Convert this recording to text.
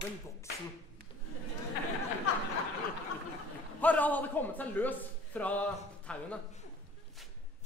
En voksen. Harald hadde kommet seg løs fra tauene.